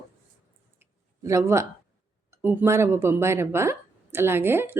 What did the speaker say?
రవ్వ, ఉప్మా రవ్వ, బొంబాయి రవ్వ, అలాగే.